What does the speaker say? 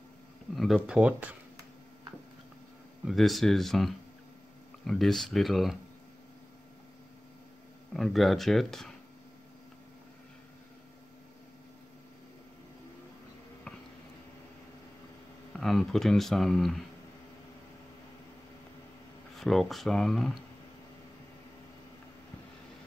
The pot. This is this little gadget. I'm putting some flux on.